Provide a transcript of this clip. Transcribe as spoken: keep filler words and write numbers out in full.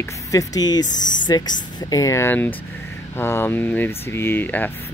fifty-sixth and um, maybe C D F.